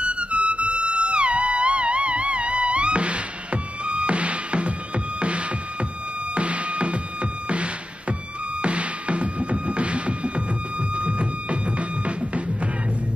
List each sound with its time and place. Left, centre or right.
0.0 s music: right